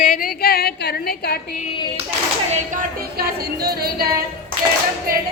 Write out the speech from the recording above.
பெருக கருணை காட்டி தனிசலை காட்டி கசிந்துருக. கேடம்.